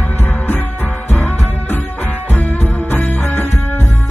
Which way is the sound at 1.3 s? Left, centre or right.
Left.